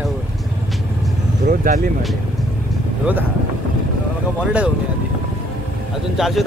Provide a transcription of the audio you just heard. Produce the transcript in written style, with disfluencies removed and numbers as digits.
Growth झाली माझी. Growth हा मॉनिटाईज होऊन आधी अजून 400.